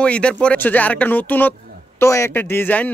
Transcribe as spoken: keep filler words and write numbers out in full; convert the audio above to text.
ঈদের পরে হচ্ছে যে আরেকটা নতুনত্ব একটা ডিজাইন।